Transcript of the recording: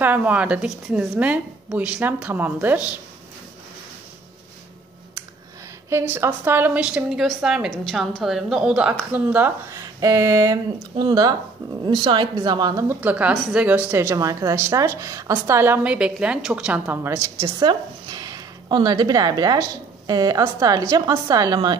Fermuarda diktiniz mi bu işlem tamamdır. Henüz astarlama işlemini göstermedim çantalarımda. O da aklımda. Onu da müsait bir zamanda mutlaka size göstereceğim arkadaşlar. Astarlanmayı bekleyen çok çantam var açıkçası. Onları da birer birer astarlayacağım. Astarlama